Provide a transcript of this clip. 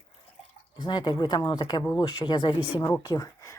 Знаєте, якби там воно таке було, що я за 8 років.